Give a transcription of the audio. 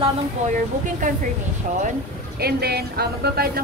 Lamang po your booking confirmation. And then, magbabayad lang.